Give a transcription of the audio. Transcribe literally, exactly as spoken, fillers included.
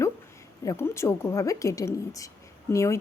এরকম চৌকোভাবে কেটে নিয়েছি। নিয়ে ওই।